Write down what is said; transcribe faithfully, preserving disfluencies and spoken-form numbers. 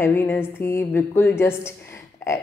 Heaviness थी, बिल्कुल just.